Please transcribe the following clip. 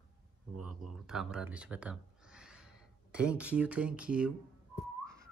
Wow፣ ታምራለች በጣም። Thank you, thank you.